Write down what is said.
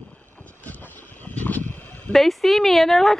They see me and they're like,